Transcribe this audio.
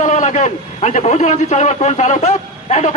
चालवावं लागेल. आणि ते बहुजनांची चळवळ कोण चालवतात? ॲडव्होकेट.